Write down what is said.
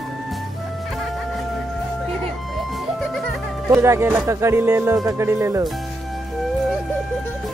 तो जाके ककड़ी ले लो, ककड़ी ले लो।